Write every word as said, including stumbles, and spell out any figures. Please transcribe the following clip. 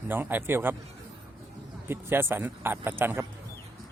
น้องไอเฟลครับ พิชยสันอาจประจันครับ